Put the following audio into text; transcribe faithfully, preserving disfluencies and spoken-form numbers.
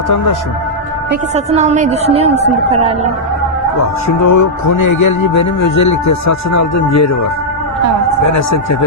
Vatandaşım. Peki satın almayı düşünüyor musun bu kararla? Bak şimdi o konuya gelince benim özellikle satın aldığım yeri var. Evet. Ben Esentepe.